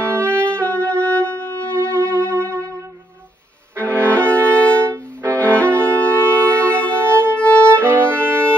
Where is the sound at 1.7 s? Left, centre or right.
Right.